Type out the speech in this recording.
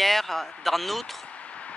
D'un autre.